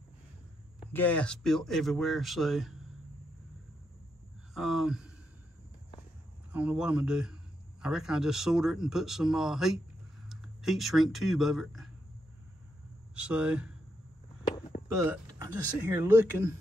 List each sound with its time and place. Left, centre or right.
0.7 s speech: centre
4.6 s speech: centre
6.5 s speech: centre
13.1 s speech: centre
15.0 s speech: centre